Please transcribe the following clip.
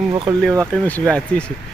بقول لي باقي ما شبعتيش.